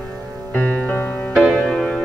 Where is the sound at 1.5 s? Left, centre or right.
Centre.